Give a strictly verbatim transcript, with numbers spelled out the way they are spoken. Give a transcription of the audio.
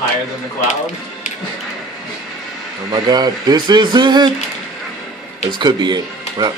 Higher than the cloud. Oh my god, this is it! This could be it. Well,